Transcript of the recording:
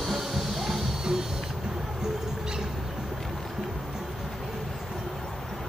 (no speech)